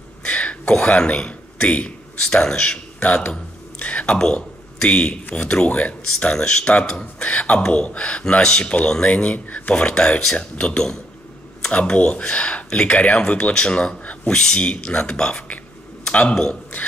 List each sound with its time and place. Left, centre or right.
0.2 s a sound: left
2.2 s a man's voice: centre
3.8 s speech: left
6.1 s a man's voice: centre
9.0 s speech: left